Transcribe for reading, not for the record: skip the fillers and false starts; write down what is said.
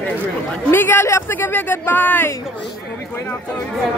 Miguel, you have to give your goodbye.